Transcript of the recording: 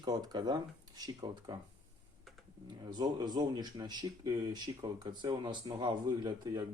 Щиколотка, да? Щиколотка. Зовнішня щиколотка, це у нас нога вигляд як.